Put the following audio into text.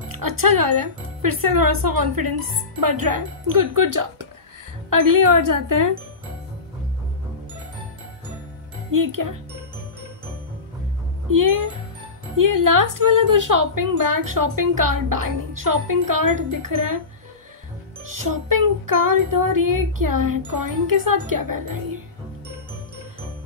अच्छा जा रहा है, फिर से थोड़ा सा कॉन्फिडेंस बढ़ रहा है। Good good job. अगली ओर जाते हैं। ये क्या? ये लास्ट वाला तो shopping bag, shopping cart, bag नहीं, शॉपिंग कार्ट दिख रहा है। शॉपिंग कार्ट और ये क्या है? कॉइन के साथ क्या कर रहा है ये?